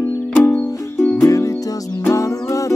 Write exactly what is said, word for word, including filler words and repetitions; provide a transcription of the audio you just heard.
Really doesn't matter at